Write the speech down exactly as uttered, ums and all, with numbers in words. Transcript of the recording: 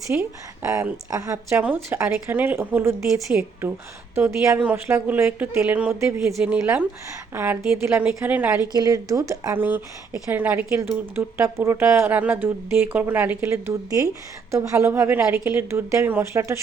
Half চামচ, আর এখানে হলুদ দিয়েছি একটু। তো দিয়ে আমি মশলাগুলো একটু তেলের মধ্যে ভেজে নিলাম। আর দিয়ে দিলাম এখানে নারিকেলের দুধ। আমি এখানে নারিকেল দুধ দুধটা পুরোটা রান্না দুধ দিয়েই করবো, নারিকেলের দুধ দিয়েই। তো ভালোভাবে নারিকেলের দুধ দিয়ে আমি মশলাটা।